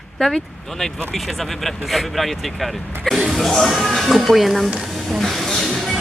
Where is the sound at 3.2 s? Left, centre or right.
Centre.